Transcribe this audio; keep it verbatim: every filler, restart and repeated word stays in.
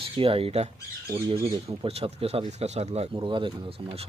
इसकी हाइट है। और ये भी देखें, ऊपर छत के साथ इसका सर लगा मुर्गा देखें दोस्तों, माशा।